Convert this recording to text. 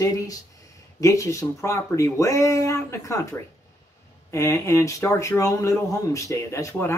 Cities. Get you some property way out in the country and start your own little homestead. That's what